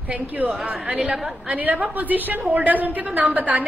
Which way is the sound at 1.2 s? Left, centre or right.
Centre.